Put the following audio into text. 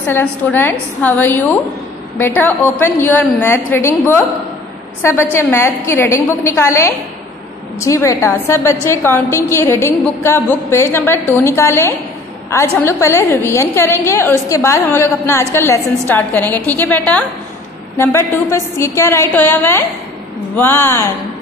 Students, how are you? बेटा, open your math reading book. सब बच्चे मैथ की रीडिंग बुक निकालें। जी बेटा, सब बच्चे काउंटिंग की रीडिंग बुक का book page number 2 निकालें। आज हम लोग पहले रिवीजन करेंगे और उसके बाद हम लोग अपना आज का लेसन स्टार्ट करेंगे। ठीक है बेटा। नंबर 2 पर ये क्या राइट होया हुआ है? 1।